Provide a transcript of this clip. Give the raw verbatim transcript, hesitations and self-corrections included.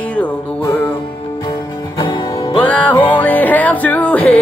Of the world, but I only have two.